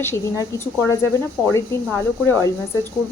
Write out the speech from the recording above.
সেদিন আর কিছু করা যাবে না, পরের দিন ভালো করে অয়েল ম্যাসাজ করবে।